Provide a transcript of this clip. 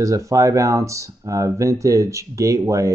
Is a 5-ounce vintage Gateway.